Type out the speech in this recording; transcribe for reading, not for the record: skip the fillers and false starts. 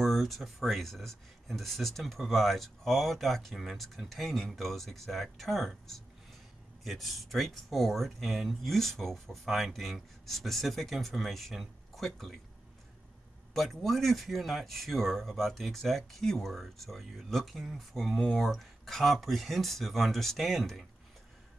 Words or phrases, and the system provides all documents containing those exact terms. It's straightforward and useful for finding specific information quickly. But what if you're not sure about the exact keywords or you're looking for more comprehensive understanding?